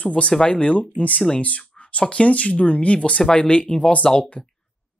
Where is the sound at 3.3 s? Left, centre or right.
Left.